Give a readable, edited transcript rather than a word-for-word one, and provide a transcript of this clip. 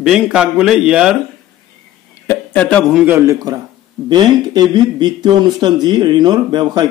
Bank কাক বোলে? ইয়াৰ এটা ভূমিকা উল্লেখ কৰা। বেংক এবিধ বিত্তীয় অনুষ্ঠান যি ঋণৰ ব্যৱসায়।